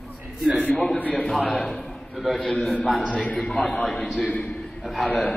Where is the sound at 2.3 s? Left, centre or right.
Centre.